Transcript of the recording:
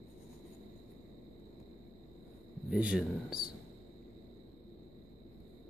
Visions.